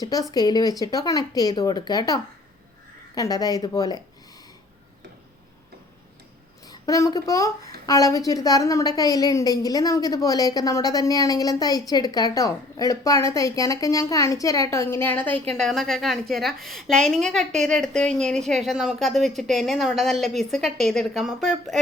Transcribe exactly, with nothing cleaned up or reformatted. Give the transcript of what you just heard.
വെച്ചിട്ടോ സ്കെയിൽ വെച്ചിട്ടോ കണക്ട് ചെയ്ത് കൊടുക്കുക കേട്ടോ. കണ്ടതാ ഇതുപോലെ. അപ്പോൾ നമുക്കിപ്പോൾ അളവ് ചുരിദാർ നമ്മുടെ കയ്യിലുണ്ടെങ്കിൽ നമുക്കിതുപോലെയൊക്കെ നമ്മുടെ തന്നെയാണെങ്കിലും തയ്ച്ചെടുക്കാം കേട്ടോ. എളുപ്പമാണ് തയ്ക്കാനൊക്കെ. ഞാൻ കാണിച്ചു തരാം കേട്ടോ, എങ്ങനെയാണ് തയ്ക്കേണ്ടതെന്നൊക്കെ കാണിച്ചു തരാം. ലൈനിങ് കട്ട് ചെയ്തെടുത്ത് കഴിഞ്ഞതിന് ശേഷം നമുക്കത് വെച്ചിട്ട് തന്നെ നമ്മുടെ നല്ല പീസ് കട്ട് ചെയ്തെടുക്കാം. അപ്പോൾ.